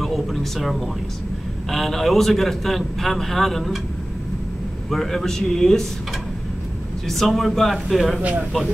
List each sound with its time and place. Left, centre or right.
0.0 s a sound: centre
1.7 s a man's voice: centre
4.9 s speech: centre
7.1 s a man's voice: centre
8.2 s speech: right